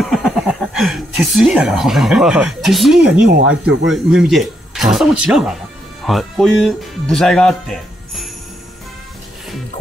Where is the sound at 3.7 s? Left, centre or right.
Right.